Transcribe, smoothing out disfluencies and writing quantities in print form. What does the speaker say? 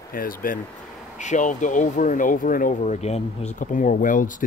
Has been shelved over and over and over again. There's a couple more welds to